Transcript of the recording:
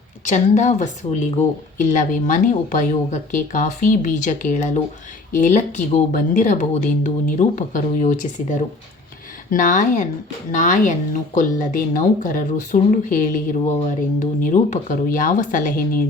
ಚಂದಾ ವಸೂಲಿಗೋ ಇಲ್ಲವೇ ಮನೆ ಉಪಯೋಗಕ್ಕೆ ಕಾಫಿ ಬೀಜ ಕೇಳಲೋ ಏಲಕ್ಕಿಗೋ ಬಂದಿರಬಹುದೆಂದು ನಿರೂಪಕರು ಯೋಚಿಸಿದರು. ನಾಯನ್ನು ಕೊಲ್ಲದೆ ನೌಕರರು ಸುಳ್ಳು ಹೇಳಿರುವರೆಂದು ನಿರೂಪಕರು ಯಾವ ಸಲಹೆ.